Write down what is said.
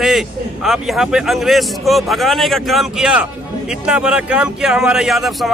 आप यहाँ पे अंग्रेज को भगाने का काम किया, इतना बड़ा काम किया हमारा यादव समाज।